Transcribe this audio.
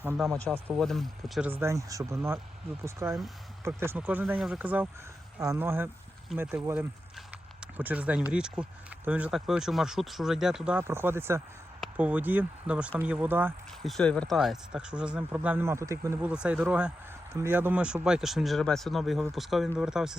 Вандама часто водимо по через день, щоб ноги випускаємо. Практично кожен день, я вже казав, а ноги мити водимо по через день в річку. То він вже так вивчив маршрут, що вже йде туди, проходиться по воді, добре, що там є вода, і все, і вертається. Так що вже з ним проблем немає. Тут якби не було цієї дороги, то я думаю, що байка, що він жеребець, все одно би його випускав, він би вертався.